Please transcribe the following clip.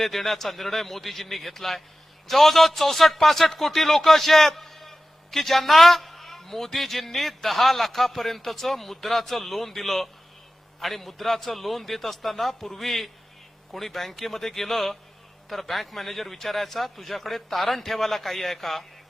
देण्याचा निर्णय मोदीजींनी घेतलाय. जवळजवळ 64-65 कोटी लोक असे आहेत की ज्यांना मोदीजींनी 10 लाखापर्यंतचं मुद्राचं लोन दिलं. आणि मुद्राचं लोन देत असताना पूर्वी कोणी बँकेमध्ये गेलं तर बँक मॅनेजर विचारायचा, तुझ्याकडे तारण ठेवायला काही आहे का?